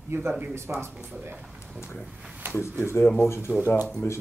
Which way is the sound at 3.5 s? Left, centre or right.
Centre.